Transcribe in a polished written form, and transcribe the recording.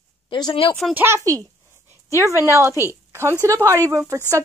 There's a note from Taffy. Dear Vanellope, come to the party room for